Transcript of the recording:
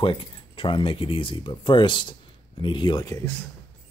Quick, try and make it easy. But first, I need helicase.